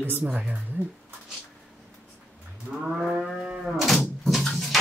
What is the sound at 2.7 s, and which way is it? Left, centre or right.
Livestock, right.